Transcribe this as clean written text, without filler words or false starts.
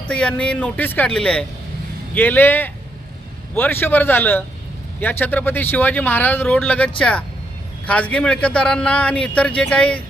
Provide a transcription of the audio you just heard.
यांनी नोटीस काढलेली आहे. गेले वर्षभर झालं या छत्रपती शिवाजी महाराज रोड लगतच्या खाजगी मिळकतदारांना आणि इतर जे काही